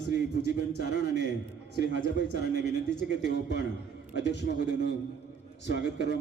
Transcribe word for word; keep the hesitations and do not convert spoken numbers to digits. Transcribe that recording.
શ્રી પૂજીબેન ચારણ અને શ્રી હાજાભાઈ ચારણને વિનંતી છે કે તેઓ પણ અધ્યક્ષ મહોદયનું સ્વાગત કરવા.